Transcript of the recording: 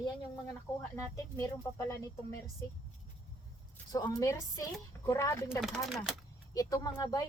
Ayan yung mga nakuha natin. Meron pa pala nitong Mercy. So, ang Mercy, kurabing daghana. Ito mga bay,